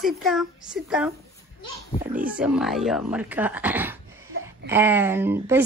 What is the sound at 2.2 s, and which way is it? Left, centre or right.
A woman's voice, centre.